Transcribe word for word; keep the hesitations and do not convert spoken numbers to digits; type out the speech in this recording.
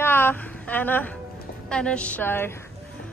Yeah, Anna, Anna's show.